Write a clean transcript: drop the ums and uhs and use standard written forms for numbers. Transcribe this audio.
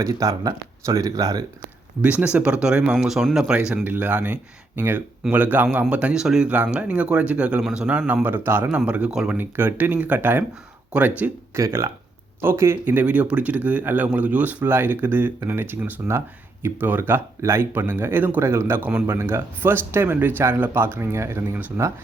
குறைச்சி தரேன்னு சொல்லியிருக்கிறாரு. பிஸ்னஸை பொறுத்தவரையும் அவங்க சொன்ன ப்ரைஸ் இல்லை தானே. நீங்கள் உங்களுக்கு அவங்க 55 சொல்லியிருக்கிறாங்க. நீங்கள் குறைச்சி கேட்கணும்னு சொன்னால் நம்பர் தரேன், நம்பருக்கு கால் பண்ணி கேட்டு நீங்கள் கட்டாயம் குறைச்சி கேட்கலாம். ஓகே, இந்த வீடியோ பிடிச்சிருக்குது அல்ல உங்களுக்கு யூஸ்ஃபுல்லாக இருக்குது நினச்சிங்கன்னு சொன்னால் இப்போ ஒருக்கா லைக் பண்ணுங்கள். எதுவும் குறைகள் இருந்தால் கமெண்ட் பண்ணுங்கள். ஃபர்ஸ்ட் டைம் என்னுடைய சேனலை பார்க்குறீங்க இருந்தீங்கன்னு சொன்னால்.